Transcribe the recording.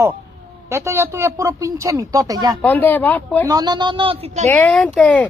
Esto ya tuyo es puro pinche mitote ya. ¿Dónde vas, pues? No, no, no, no. Si te... Vente.